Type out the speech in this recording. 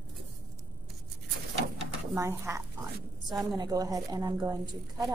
my hat on. So I'm going to go ahead and I'm going to cut